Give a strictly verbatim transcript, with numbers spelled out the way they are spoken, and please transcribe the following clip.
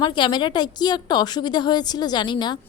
আমার ক্যামেরাটায় কী একটা অসুবিধা হয়েছিল জানি না।